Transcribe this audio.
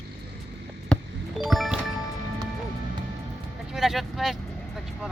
W takim razie odpowiedź ci.